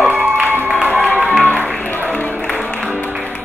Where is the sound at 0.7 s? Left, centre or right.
Right.